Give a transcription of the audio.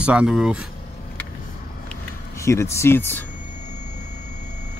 Sunroof, heated seats.